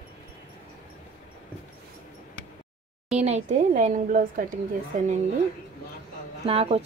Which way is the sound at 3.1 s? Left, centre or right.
Right.